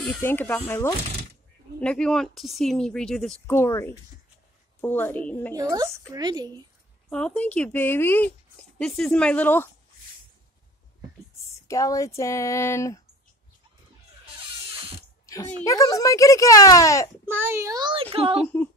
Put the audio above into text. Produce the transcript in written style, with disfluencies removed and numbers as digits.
You think about my look, and if you want to see me redo this gory, bloody mask. You look pretty. Oh, thank you, baby. This is my little skeleton. Here comes my kitty cat. My go.